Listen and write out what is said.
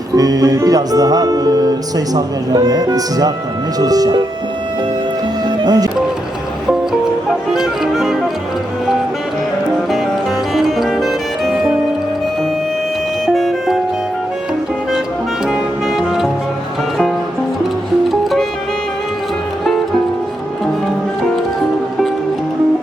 Biraz daha sayısal verilerle size aktarmaya çalışacağım. Önce